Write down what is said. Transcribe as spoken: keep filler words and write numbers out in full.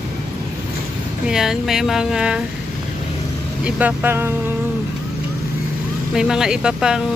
Ayan, may mga iba pang may mga iba pang.